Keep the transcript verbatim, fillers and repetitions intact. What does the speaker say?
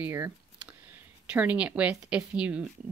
You're turning it with. If you